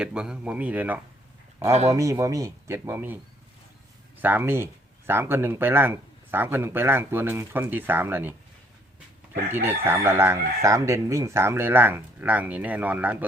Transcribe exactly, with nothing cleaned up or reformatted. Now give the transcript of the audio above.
จ็ดบ่บ่มีเลยเนาะ อ๋อบ่มีบ่มีเจ็ดบ่มี สามมีสามกับหนึ่งไปล่างสามกับหนึ่งไปล่างตัวหนึ่งชนที่สามแล้วนี่ ชนที่เลขสามละล่างสามเด่นวิ่งสามเลยล่างล่างนี่แน่นอนล้านเปอร์